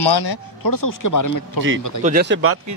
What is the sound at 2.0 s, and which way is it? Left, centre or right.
Speech, right.